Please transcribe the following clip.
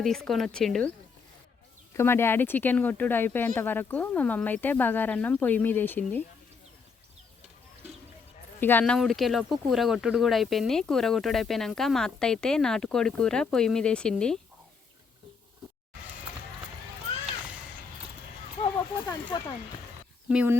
తీసుకొని వచ్చిండు. ఇక మా డాడీ చికెన్ కొట్టుడు అయిపోయేంత వరకు మా మమ్మ అయితే బగారన్నం పొయ్యి మీద వేసింది. ఇక అన్నం ఉడికేలోపు కూర కొట్టుడు కూడా అయిపోయింది. కూర కొట్టుడు అయిపోయినాక మా అత్త అయితే నాటుకోడి కూర పొయ్యి మీద వేసింది. మేము.